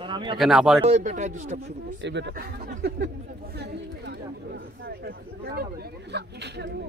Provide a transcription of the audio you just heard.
এখানে আবার। এই বেটা।